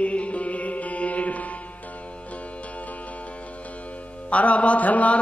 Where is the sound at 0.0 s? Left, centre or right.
Left.